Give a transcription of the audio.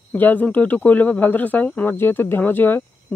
যাৰ যোনটো সেইটো কৰি ল'ব ভালদৰে চাই। আমাৰ যিহেতু ধেমাজি হয়।